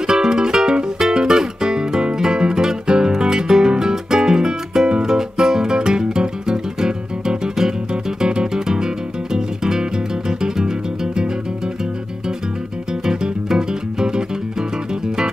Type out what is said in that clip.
(no speech)